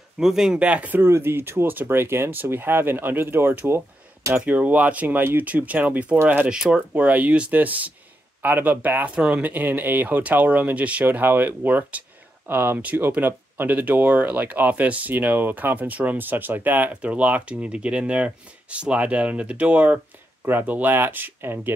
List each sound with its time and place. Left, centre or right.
0.2 s speech: centre
0.6 s speech: right
0.9 s speech: right
4.5 s speech: right
6.5 s speech: centre
6.9 s speech: right